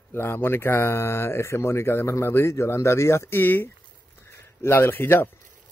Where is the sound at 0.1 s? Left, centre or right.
Left.